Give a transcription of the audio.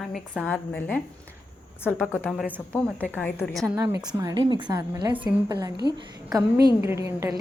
Mix ಆದಮೇಲೆ ಸ್ವಲ್ಪ ಕೊತ್ತಂಬರಿ ಸೊಪ್ಪು ಮತ್ತು ಕಾಯಿ ತುರಿ ಚೆನ್ನಾಗಿ ಮಿಕ್ಸ್ ಮಾಡಿ, ಮಿಕ್ಸ್ ಆದಮೇಲೆ ಸಿಂಪಲಾಗಿ ಕಮ್ಮಿ ಇಂಗ್ರೀಡಿಯೆಂಟಲ್ಲಿ.